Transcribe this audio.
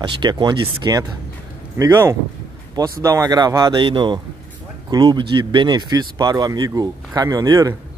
Acho que é quando esquenta. Amigão, posso dar uma gravada aí no clube de benefícios para o amigo caminhoneiro?